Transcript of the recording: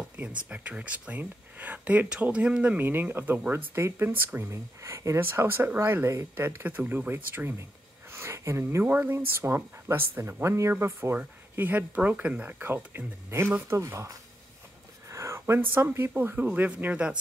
The inspector explained. They had told him the meaning of the words they'd been screaming. In his house at R'lyeh, dead Cthulhu waits dreaming. In a New Orleans swamp less than 1 year before, he had broken that cult in the name of the law. When some people who lived near that